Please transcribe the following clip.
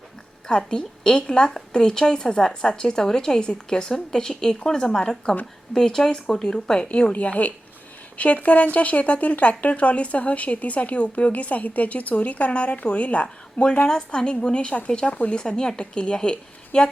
खाती 1,43,744 इतकी असून त्याची एकूण जमा रक्कम 42 कोटी रुपये एवढी आहे. शेतकऱ्यांच्या शेतातील ट्रॅक्टर ट्रॉलीसह शेतीसाठी उपयोगी साहित्याची चोरी करणाऱ्या टोळीला बुलढाणा स्थानिक गुन्हे शाखेच्या पोलिसांनी अटक केली आहे. या.